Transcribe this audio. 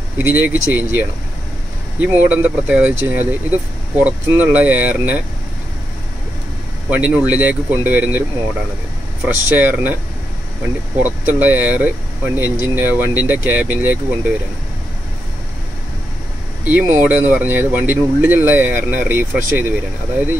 ഇതിലേക്ക് ചേഞ്ച് ചെയ്യണം. ഈ മോഡ് എന്താ പ്രത്യേകത വെച്ച് കഴിഞ്ഞാൽ ഇത് പുറത്തുനിന്നുള്ള എയറിനെ വണ്ടിനുള്ളിലേക്ക് കൊണ്ടുവരുന്നൊരു മോഡാണിത്. ഫ്രഷ് എയറിനെ വണ്ടി പുറത്തുള്ള എയർ വണ്ടിന്റെ ക്യാബിനിലേക്ക് കൊണ്ടുവരികയാണ്. ഈ മോഡ് എന്ന് പറഞ്ഞാൽ വണ്ടിനുള്ളിലുള്ള എയറിനെ റീഫ്രഷ് ചെയ്ത് വരികയാണ്. അതായത്